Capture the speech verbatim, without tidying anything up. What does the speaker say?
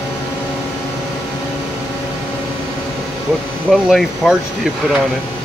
What, what length parts do you put on it?